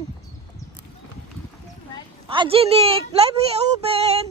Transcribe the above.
Angelique, bleib hier oben.